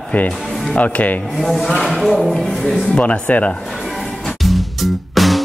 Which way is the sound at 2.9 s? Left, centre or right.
Left.